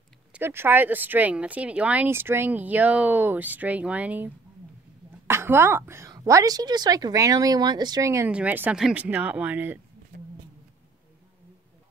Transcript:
Let's go try out the string. Let's see if you want any string. Yo, string, you want any? Well, why does he just like randomly want the string and sometimes not want it?